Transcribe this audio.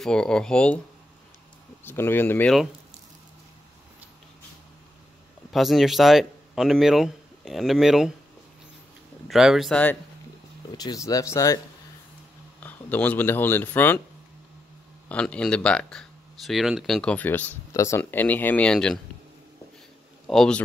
For our hole, it's going to be in the middle. Passenger side on the middle, in the middle. Driver side, which is left side, the ones with the hole in the front and in the back, so you don't get confused. That's on any Hemi engine. Always.